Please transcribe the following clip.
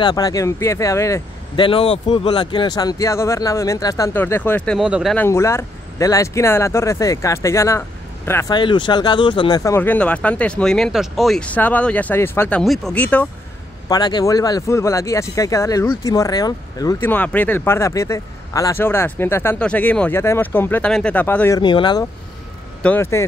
Para que empiece a ver de nuevo fútbol aquí en el Santiago Bernabéu. Mientras tanto os dejo este modo gran angular de la esquina de la Torre C, Castellana, Rafaelus Salgadus, donde estamos viendo bastantes movimientos hoy sábado. Ya sabéis, falta muy poquito para que vuelva el fútbol aquí, así que hay que darle el último arreón, el último apriete, el par de apriete a las obras. Mientras tanto seguimos, ya tenemos completamente tapado y hormigonado todo este